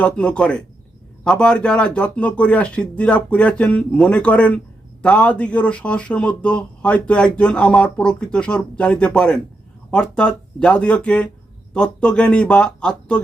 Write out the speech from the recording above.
যত্ন করে। আবার যারা যত্ন করিয়া সিদ্ধিলাভ করিয়াছেন মনে করেন, তাহাদিগেরও সহস্রের মধ্যে হয়তো একজন আমার প্রকৃত স্বরূপ জানিতে পারেন। অর্থাৎ যাদিগকে তত্ত্বজ্ঞানী বা।